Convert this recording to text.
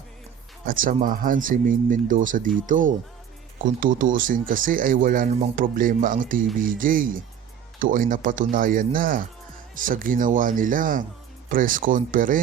At samahan si Maine Mendoza dito. Kung tutuusin kasi ay wala namang problema ang TVJ. Ito ay napatunayan na sa ginawa nilang press conference.